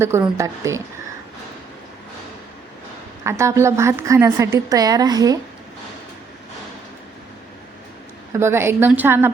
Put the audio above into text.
करून टाकते. आता आपला भात खाण्यासाठी तयार आहे. हे बघा, एकदम छान.